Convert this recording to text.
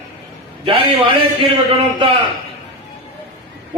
ಜಾರಿ ಮಾಡೇ ತೀರ್ಬೇಕು ಅನ್ನುವಂತ.